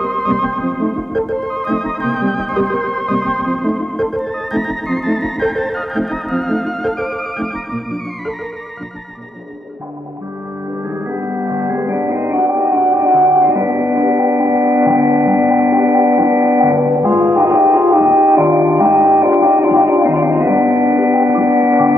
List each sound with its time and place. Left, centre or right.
0.0 s music: centre
11.1 s music: right